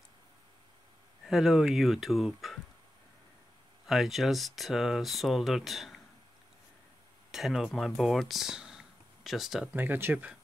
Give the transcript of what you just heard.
Hello YouTube. I just soldered 10 of my boards, just ATmega chip.